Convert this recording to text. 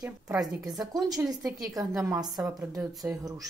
Праздники закончились такие, когда массово продаются игрушки.